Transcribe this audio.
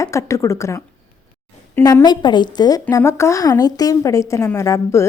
கற்றுக் கொடுக்குறான். நம்மை படைத்து நமக்காக அனைத்தையும் படைத்த நம்ம ரப்பு.